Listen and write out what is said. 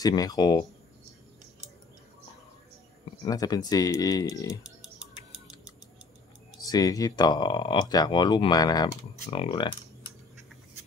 ไมโคร น่าจะเป็น C ที่ต่อออกจาก volume มานะครับ ลองดูนะ